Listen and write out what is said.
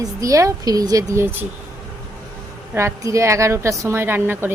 দিয়ে ফ্রিজে দিয়েছি। রাত্রিরে 11টার সময় রান্না করে।